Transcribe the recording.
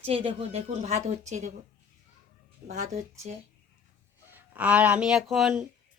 দেখুন দেখুন ভাত হচ্ছে, দেখুন ভাত হচ্ছে। আর আমি এখন